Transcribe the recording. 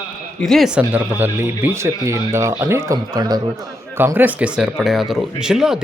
ಇದೇ ಸಂದರ್ಭದಲ್ಲಿ ಬಿಜೆಪಿಯಿಂದ ಅನೇಕ ಮುಖಂಡರು ಕಾಂಗ್ರೆಸ್ಗೆ ಸೇರ್ಪಡೆಯಾದರು. ಜಿಲ್ಲಾ.